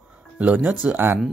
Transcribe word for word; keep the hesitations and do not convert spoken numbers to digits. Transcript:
Lớn nhất dự án.